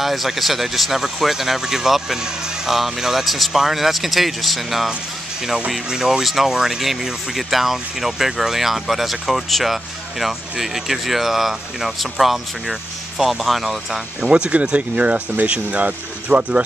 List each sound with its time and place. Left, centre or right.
0.0 s speech: centre
14.2 s speech: centre